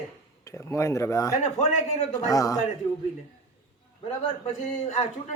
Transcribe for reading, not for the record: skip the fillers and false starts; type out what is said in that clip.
મહેન્દ્રભાઈ, હા. તને ફોને કર્યો તો મારી દુકાનેથી ઊભીને, બરાબર? પછી આ ચૂંટણી.